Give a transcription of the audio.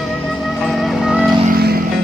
(no speech)